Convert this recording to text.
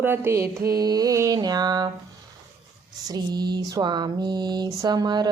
तेथे न्या. श्री स्वामी समर्थ.